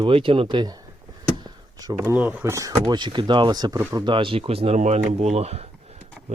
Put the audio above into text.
Витягнути, щоб воно хоч в очі кидалося при продажі, якось нормально було.